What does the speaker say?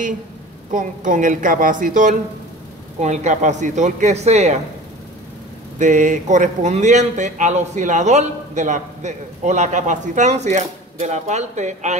Con el capacitor que sea de correspondiente al oscilador o la capacitancia de la parte.